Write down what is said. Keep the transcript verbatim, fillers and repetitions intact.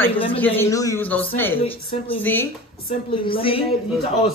Because he knew you was gonna snitch. Simply, simply, see, simply lemonade. You oh,